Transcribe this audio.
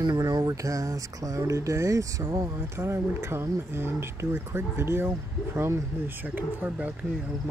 Kind of an overcast, cloudy day, so I thought I would come and do a quick video from the second floor balcony of